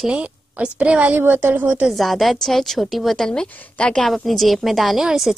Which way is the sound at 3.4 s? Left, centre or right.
Left.